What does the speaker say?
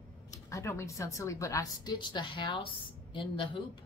I don't mean to sound silly, but I stitched the house in the hoop.